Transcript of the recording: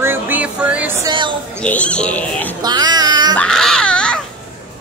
Root beer for yourself. Yeah. Bye. Bye.